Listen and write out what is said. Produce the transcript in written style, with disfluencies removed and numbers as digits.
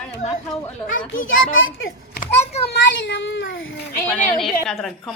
પણ એને એકાદ.